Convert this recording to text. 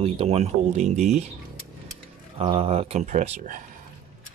The one holding the compressor.